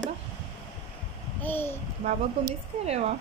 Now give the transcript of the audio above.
बाबा को मिस कर रहे हो आप?